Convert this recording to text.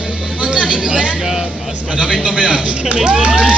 Honza Niguel. A David Tobiáš.